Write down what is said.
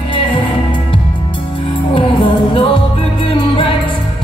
Oh, the love it embrace.